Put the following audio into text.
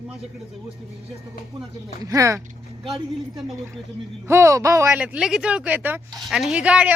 माझ्याकडेच आहे वस्ती, म्हणजे जास्त करून कोणाकडे नाही. गाडी गेली की त्यांना ओळखू येतं मी गेलो. हो, भाऊ आल्यात लगेच ओळखू येतं. आणि ही गाडी.